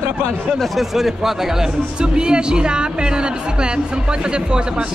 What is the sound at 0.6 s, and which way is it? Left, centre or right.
Speech, centre.